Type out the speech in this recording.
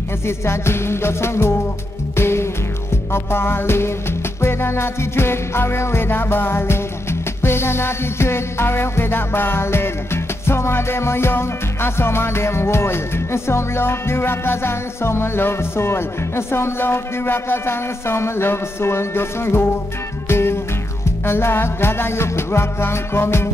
And Sister Jean just a roll, up all in. Whether not he dread or whether ballin'. Whether not he dread or whether ballin'. Some of them are young and some of them old. And some love the rockers and some love soul. And some love the rockers and some love soul. Just a roll, eh. And Lord God, you fi rock and come in.